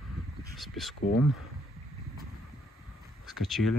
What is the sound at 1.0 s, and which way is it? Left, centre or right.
Speech, left.